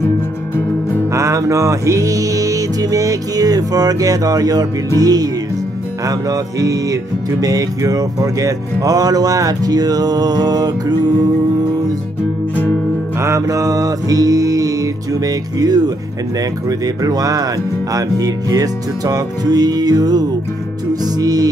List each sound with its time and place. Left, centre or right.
1.1 s music: right
13.2 s music: right